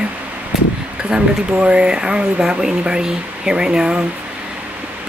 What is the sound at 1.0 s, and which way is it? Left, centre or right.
Speech, right.